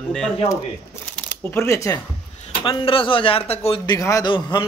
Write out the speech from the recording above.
ऊपर जाओगे? ऊपर भी अच्छा है। 1500 1000 तक कोई दिखा दो। हम।